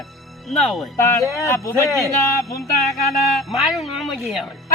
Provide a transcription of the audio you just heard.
ના હોય. તાણ આ ભૂપતજીના, ભૂમતા કાકાના. મારું નામ જ લેવાનું.